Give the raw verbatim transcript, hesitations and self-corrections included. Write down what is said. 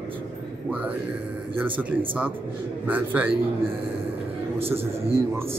وجلسات الإنصات مع الفاعلين المؤسساتيين.